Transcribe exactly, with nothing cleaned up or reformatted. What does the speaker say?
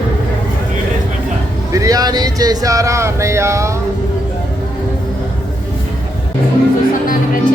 బిర్యానీ చేశారా అన్నయ్య?